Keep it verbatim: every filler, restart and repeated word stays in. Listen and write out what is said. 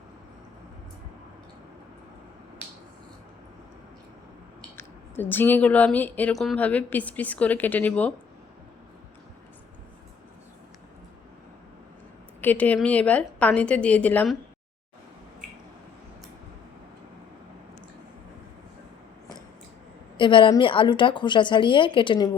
তো ঝিঙেগুলো আমি এরকমভাবে পিস পিস করে কেটে নিব। কেটে আমি এবার পানিতে দিয়ে দিলাম। এবার আমি আলুটা খোসা ছাড়িয়ে কেটে নেব।